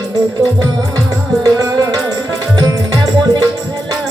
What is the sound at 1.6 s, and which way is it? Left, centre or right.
Music, right.